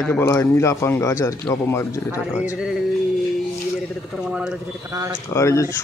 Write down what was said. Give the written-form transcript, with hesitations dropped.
বলা হয় নীলাপাং গাছ আর কি, অপমার্গ যেটা গাছ। আর এই যে।